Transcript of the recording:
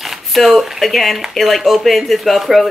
So again, it like opens, it's Velcro.